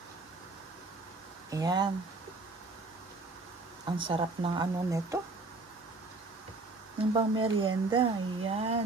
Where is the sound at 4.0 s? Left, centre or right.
Centre.